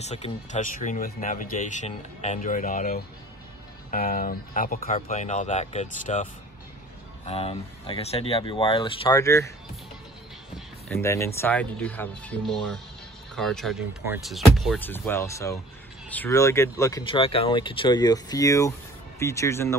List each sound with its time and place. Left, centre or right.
0.0 s speech: centre
7.2 s speech: centre
10.9 s speech: centre